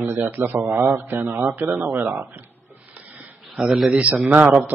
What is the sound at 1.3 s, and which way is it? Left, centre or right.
Speech, right.